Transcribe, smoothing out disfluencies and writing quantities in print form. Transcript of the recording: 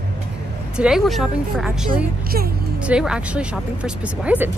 Today we're actually shopping for specific, why is it